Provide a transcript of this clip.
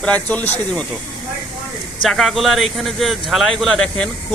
প্রায় 40 কেজির মতো। চাকাগুলার এখানে যে ঝালাইগুলা দেখেন।